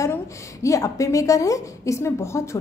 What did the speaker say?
करूँगी। ये अप्पे मेकर है, इसमें बहुत छोटे।